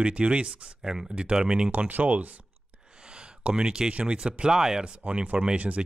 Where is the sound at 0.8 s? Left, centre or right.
Centre.